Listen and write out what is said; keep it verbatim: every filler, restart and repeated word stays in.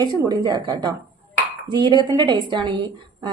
ലേശം കൂടിയും ചേർക്കാം കേട്ടോ. ജീരകത്തിന്റെ ടേസ്റ്റാണ് ഈ.